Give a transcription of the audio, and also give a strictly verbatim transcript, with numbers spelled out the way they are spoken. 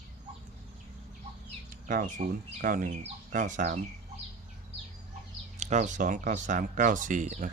เก้าศูนย์ เก้าหนึ่ง เก้าสาม เก้าสอง เก้าสาม เก้าสี่นะ